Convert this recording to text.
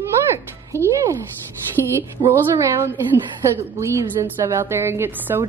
Smart, yes. She rolls around in the leaves and stuff out there and gets so